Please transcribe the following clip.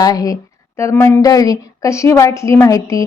आहे. तर मंडळी, कशी वाटली माहिती?